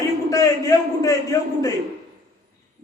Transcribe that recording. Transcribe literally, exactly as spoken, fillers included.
हरी कुठे आहे, देव कुठे आहे, देव कुठे आहे?